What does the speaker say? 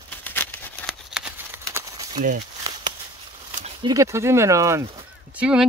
네. 이렇게 터주면은 지금.